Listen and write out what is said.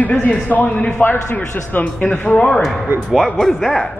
Too busy installing the new fire extinguisher system in the Ferrari. Wait, what? What is that?